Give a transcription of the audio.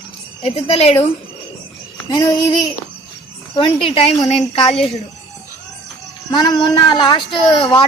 ఎత్తుతలేడు. నేను ఇది 20 టైం నేను కాల్ చేసుడు. మనం మొన్న లాస్ట్.